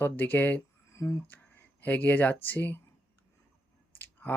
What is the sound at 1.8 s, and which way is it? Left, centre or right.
Speech, left.